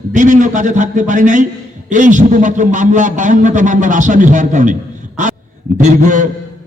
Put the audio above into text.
বিভিন্ন কাজে থাকতে পারি নাই, এই শুধুমাত্র মামলা 52টা মামলার আসামি হওয়ার কারণে। দীর্ঘ।